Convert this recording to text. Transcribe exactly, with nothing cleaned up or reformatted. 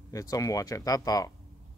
Nws txoj muas tseem tab tom.